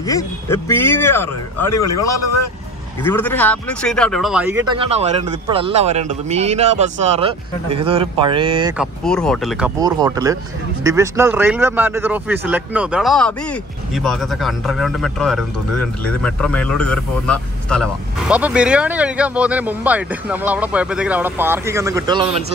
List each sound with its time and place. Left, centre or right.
0.0 s speech: centre
1.7 s a man's voice: left
3.0 s speech: centre
8.7 s speech: centre
9.8 s speech: centre